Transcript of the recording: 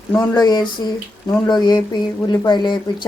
నూనెలో వేసి, నూనెలో వేపి, ఉల్లిపాయలు వేపి.